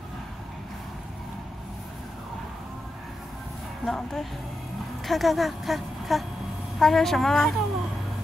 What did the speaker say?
脑袋，看看看看看，发生什么了？看到了。